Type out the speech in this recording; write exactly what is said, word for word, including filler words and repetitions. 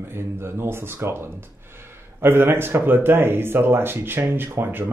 In the north of Scotland. Over the next couple of days, that'll actually change quite dramatically.